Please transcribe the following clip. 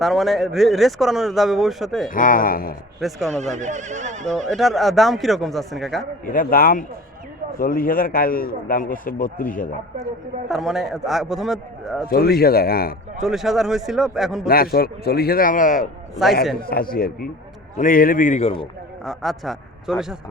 তার মানে রেস করানো যাবে ভবিষ্যতে? হ্যাঁ হ্যাঁ হ্যাঁ, রেস করানো যাবে। তো এটার দাম কিরকম চাচ্ছেন কাকা? এটা দাম 40,000, কাল দাম করছে 32,000। তার মানে প্রথমে 40,000। হ্যাঁ, 40,000 হয়েছিল, এখন না 40,000 আমরা চাইছেন? চাইছি আর কি, মানে হেলে বিক্রি করবো। আচ্ছা, 40,000।